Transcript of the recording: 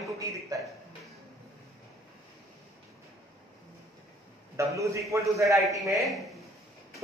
Into T दिखता है। W is equal to Z I T में।